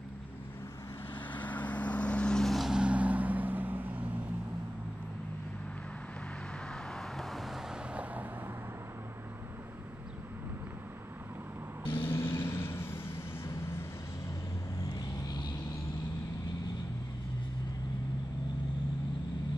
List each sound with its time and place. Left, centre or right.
1.3 s vehicle: left
2.4 s vehicle: centre
2.7 s music: centre
6.7 s vehicle: centre
7.9 s vehicle: right
11.9 s vehicle: left